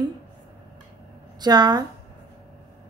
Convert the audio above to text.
4।